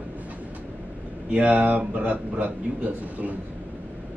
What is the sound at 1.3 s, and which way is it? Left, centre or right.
Speech, right.